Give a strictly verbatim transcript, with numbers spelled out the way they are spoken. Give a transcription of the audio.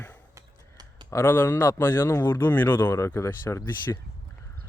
Aralarında atmacanın vurduğu Miro da var arkadaşlar. Dişi.